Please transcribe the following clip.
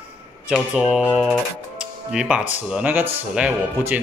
叫做有一把尺的，那个尺呢，我不见。